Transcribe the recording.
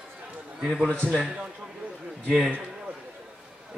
তিনি বলেছিলেন যে।